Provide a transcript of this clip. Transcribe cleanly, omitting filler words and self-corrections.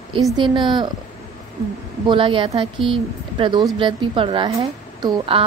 इस दिन बोला गया था कि प्रदोष व्रत भी पड़ रहा है, तो आप।